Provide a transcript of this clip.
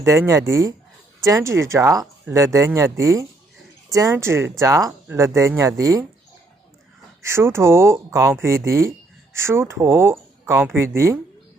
သည်းညှပ်သည် 剪指甲 လက်သည်းညှပ်သည် 剪指甲 လက်သည်းညှပ်သည်။ 梳头 ခေါင်းဖြီးသည် 梳头 ခေါင်းဖြီးသည်။